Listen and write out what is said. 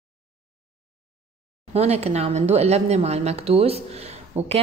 هون كنا عم ندوق اللبنة مع المكدوس، وكان.